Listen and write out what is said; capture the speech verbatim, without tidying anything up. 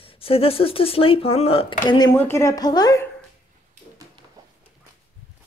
So this is to sleep on, look, and then we'll get our pillow.